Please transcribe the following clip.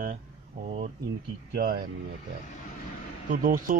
और इनकी क्या अहमियत है। तो दोस्तों।